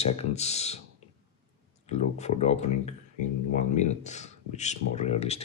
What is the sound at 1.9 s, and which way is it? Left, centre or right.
Speech, centre.